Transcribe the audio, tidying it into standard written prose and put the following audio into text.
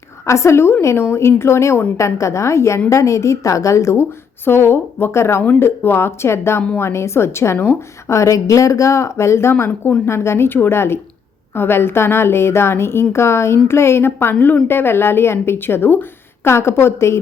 అసలు నేను ఇంట్లోనే ఉంటాను కదా, ఎండ అనేది తగలదు. సో ఒక రౌండ్ వాక్ చేద్దాము అనేసి వచ్చాను. రెగ్యులర్గా వెళ్దాం అనుకుంటున్నాను కానీ చూడాలి వెళ్తానా లేదా అని. ఇంకా ఇంట్లో ఏమైనా పనులు ఉంటే వెళ్ళాలి అనిపించదు. కాకపోతే.